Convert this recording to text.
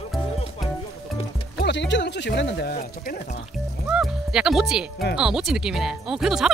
몰라, 지금 입질은 엄청 시원했는데 쫓겨내 다. 약간 모찌. 네. 모찌 느낌이네. 그래도 잡.